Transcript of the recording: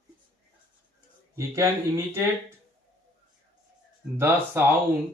He can imitate the sound.